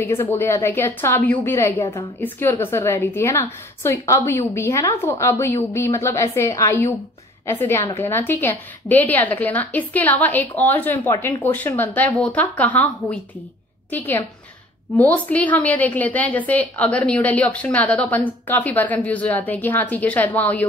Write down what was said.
तरीके से बोल दिया जाता है कि अच्छा अब यू भी रह गया था, इसकी और कसर रह रही थी, है ना। सो अब यूबी है ना, तो अब यूबी मतलब ऐसे आयु, ऐसे ध्यान रख लेना, ठीक है, डेट याद रख लेना। इसके अलावा एक और जो इंपॉर्टेंट क्वेश्चन बनता है वो था कहाँ हुई थी, ठीक है। मोस्टली हम ये देख लेते हैं, जैसे अगर न्यू दिल्ली ऑप्शन में आता तो अपन काफी बार कंफ्यूज हो जाते हैं कि हाँ ठीक है शायद वहां हुई।